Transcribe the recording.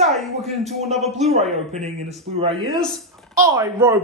Today we're going to do another Blu-ray opening, and this Blu-ray is I, Robot.